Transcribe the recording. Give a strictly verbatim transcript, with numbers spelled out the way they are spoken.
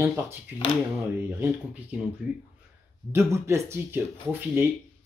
Rien de particulier, hein, et rien de compliqué non plus. Deux bouts de plastique profilés.